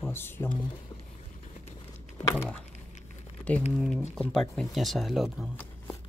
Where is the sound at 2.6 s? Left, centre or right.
Left.